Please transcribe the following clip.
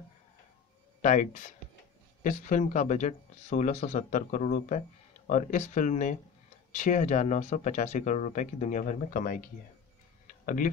Tides. इस film का budget 1670 crore रुपए और इस फिल्म ने 6,985 करोड़ रुपए की दुनिया भर में कमाई की है। अगली।